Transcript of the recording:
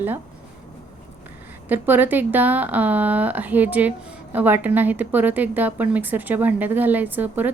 तर परत एकदा हे जे वाटण आहे ते परत एकदा आपण मिक्सरच्या भांड्यात घालायचं. परत.